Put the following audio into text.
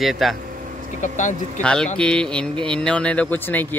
जेता। इसके कप्तान जीत के हल्की इन्होंने तो कुछ नहीं किया।